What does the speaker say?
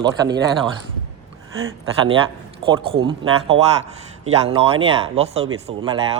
รถคันนี้แน่นอน แต่คันนี้โคตรคุ้มนะ เพราะว่าอย่างน้อยเนี่ยรถ service ศูนย์มาแล้ว